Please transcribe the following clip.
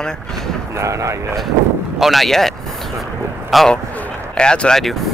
There? No, not yet. Oh, not yet. Oh, yeah, that's what I do.